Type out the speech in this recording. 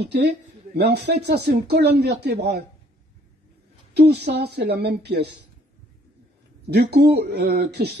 Mais en fait, ça, c'est une colonne vertébrale. Tout ça, c'est la même pièce. Du coup, Christophe.